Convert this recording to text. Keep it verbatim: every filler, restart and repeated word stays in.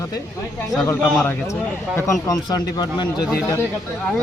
সাথে ছাগলটা মারা গেছে। এখন কনসার্ন ডিপার্টমেন্ট যদি এটা।